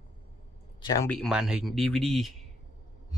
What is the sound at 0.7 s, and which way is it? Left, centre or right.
Speech, centre.